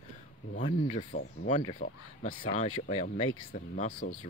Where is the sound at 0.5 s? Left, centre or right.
Left.